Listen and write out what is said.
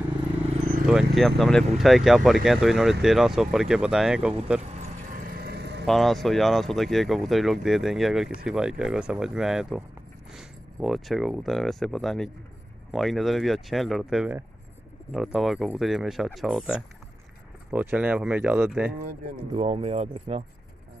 तो इनकी हमने पूछा है क्या पढ़ के हैं, तो इन्होंने 1300 पढ़ के बताए हैं कबूतर। 1200 1100 तक ये कबूतर ये लोग दे देंगे अगर किसी भाई के अगर समझ में आए तो। बहुत अच्छे कबूतर हैं वैसे, पता नहीं हमारी नज़र में भी अच्छे हैं, लड़ते हुए, लड़ता हुआ कबूतर ये हमेशा अच्छा होता है। तो चलें अब हमें इजाज़त दें, दुआओं में याद रखना।